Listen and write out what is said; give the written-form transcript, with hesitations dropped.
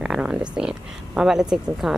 I don't understand. I'm about to take some